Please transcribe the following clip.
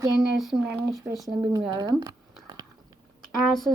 Yeni isimlerin hiçbirisini bilmiyorum. Eğer siz